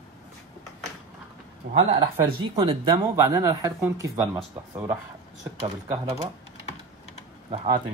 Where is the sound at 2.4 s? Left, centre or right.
Centre.